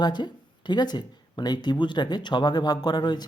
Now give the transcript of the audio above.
আছে, ঠিক আছে, মানে এই ত্রিভুজটাকে ছ ভাগে ভাগ করা রয়েছে।